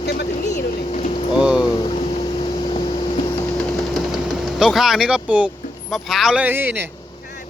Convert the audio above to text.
แกมาถึงนี่นู่นเลย เออตรงข้างนี้ก็ปลูกมะพร้าวเลยพี่เนี่ย ใช่